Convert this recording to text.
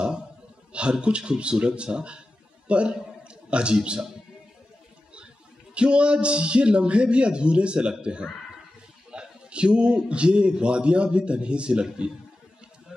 हर कुछ खूबसूरत सा, पर अजीब सा। क्यों आज ये लम्हे भी अधूरे से लगते हैं? क्यों ये वादियां भी तन्ही सी लगती हैं?